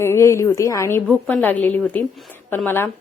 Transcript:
येईली होती आणि भूक पण लागलेली होती, पण मला.